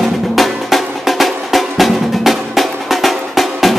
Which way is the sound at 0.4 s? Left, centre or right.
Centre.